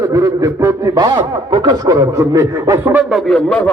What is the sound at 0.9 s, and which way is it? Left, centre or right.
A man's voice, right.